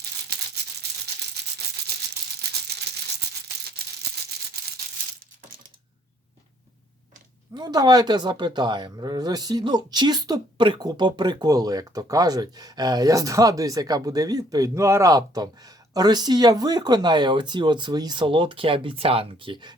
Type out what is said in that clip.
Ну, давайте запитаємо. Ну, чисто по приколу, як то кажуть. Я здогадуюсь, яка буде відповідь. Ну, а раптом Росія виконає оці от свої солодкі обіцянки.